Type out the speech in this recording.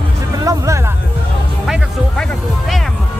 ຊິເປັນລົມເລີຍລະ. ໃຜກໍສູ້ ໃຜກໍສູ້ ແກ້ມ.